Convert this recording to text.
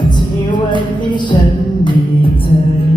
ที่วันนี้ฉันมีเธอ